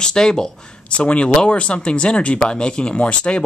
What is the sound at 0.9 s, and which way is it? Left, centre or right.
Speech, left.